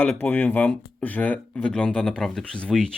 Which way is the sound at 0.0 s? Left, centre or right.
Left.